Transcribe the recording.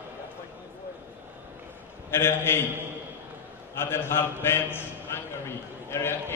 Area 8, Adelhard Benz, Hungary. Area